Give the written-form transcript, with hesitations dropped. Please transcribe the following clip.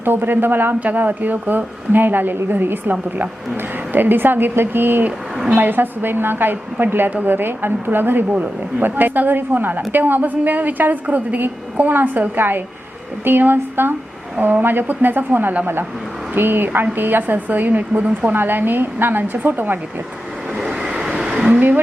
तोपर्यंत मला आमच्या गावातली लोक न्यायला आलेली घरी इस्लामपूरला. त्यांनी सांगितलं की माझ्या सासूबाईंना काय पडल्यात वगैरे आणि तुला घरी बोलवले. पण त्याचा घरी फोन आला. तेव्हापासून मी विचारच करत होते की कोण असेल काय. 3 वाजता माझ्या पुतण्याचा फोन आला मला की आंटी, असं असं युनिटमधून फोन आला आणि नानांचे फोटो मागितलेत. मी.